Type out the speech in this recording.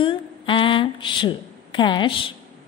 A sh, cash.